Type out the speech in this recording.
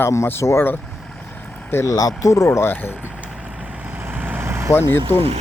म्हसवड ते लातूर रोड आहे, पण इथून.